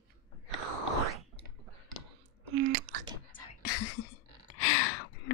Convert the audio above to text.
Okay, sorry.